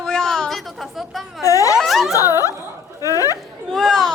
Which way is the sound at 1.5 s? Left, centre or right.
Left.